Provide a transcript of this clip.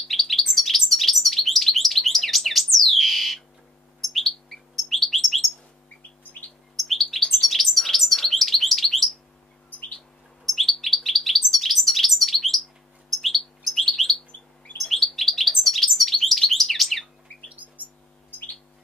(no speech)